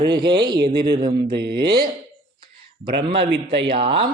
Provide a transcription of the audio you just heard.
அருகே எதிரிருந்து பிரம்ம வித்தையாம்.